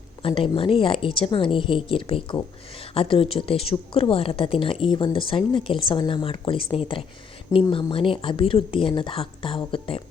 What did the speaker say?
ಅಂದರೆ ಮನೆಯ ಯಜಮಾನಿ ಹೇಗಿರಬೇಕು, ಅದ್ರ ಜೊತೆ ಶುಕ್ರವಾರದ ದಿನ ಈ ಒಂದು ಸಣ್ಣ ಕೆಲಸವನ್ನು ಮಾಡ್ಕೊಳ್ಳಿ ಸ್ನೇಹಿತರೆ, ನಿಮ್ಮ ಮನೆ ಅಭಿವೃದ್ಧಿ ಅನ್ನೋದು ಆಗ್ತಾ ಹೋಗುತ್ತೆ.